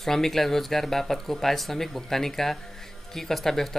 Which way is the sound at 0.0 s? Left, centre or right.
Centre.